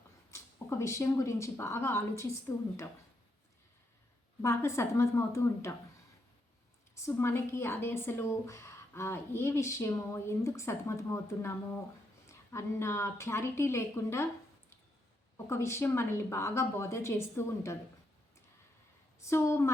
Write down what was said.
ఒక విషయం గురించి బాగా ఆలోచిస్తూ ఉంటాం, బాగా సతమతమవుతూ ఉంటాం. సో మనకి అది అసలు ఏ విషయమో, ఎందుకు సతమతమవుతున్నామో అన్న క్లారిటీ లేకుండా ఒక విషయం మనల్ని బాగా బాదర్ చేస్తూ ఉంటుంది. సో.